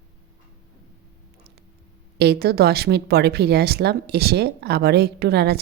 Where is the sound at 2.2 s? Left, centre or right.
Right.